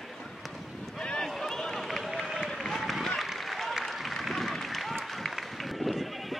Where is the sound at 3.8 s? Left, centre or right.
Centre.